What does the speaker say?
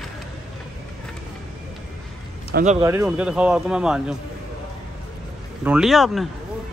खान साहब गाड़ी ढूंढ के दिखाओ आपको, मैं मान जाऊँ। ढूंढ लिया आपने?